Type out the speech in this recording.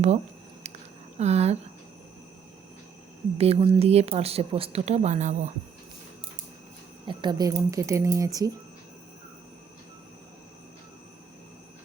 আর বেগুন দিয়ে পার্শে পোস্তটা বানাবো। একটা বেগুন কেটে নিয়েছি।